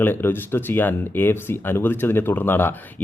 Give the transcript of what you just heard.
Register ചെയ്യാൻ AFC അനുവദിച്ചതിനെ തുടർന്നാണ്.